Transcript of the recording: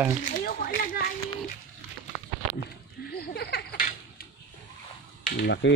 Ayoko alagaan yun. Laki.